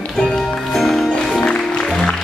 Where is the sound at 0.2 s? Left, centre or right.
Centre.